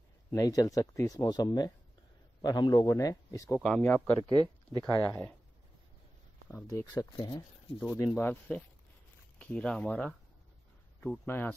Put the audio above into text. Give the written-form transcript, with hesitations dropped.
नहीं चल सकती इस मौसम में, पर हम लोगों ने इसको कामयाब करके दिखाया है। आप देख सकते हैं 2 दिन बाद से खीरा हमारा टूटना यहाँ।